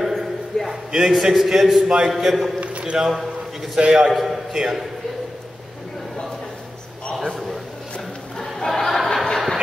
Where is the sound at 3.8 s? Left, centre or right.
Right.